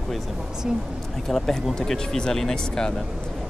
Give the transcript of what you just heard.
Coisa. Sim. Aquela pergunta que eu te fiz ali na escada.